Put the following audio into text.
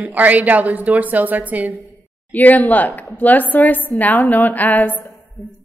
Are $8. Door sales are $10. You're in luck. BloodSource, now known as